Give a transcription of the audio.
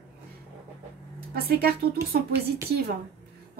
Parce que les cartes autour sont positives.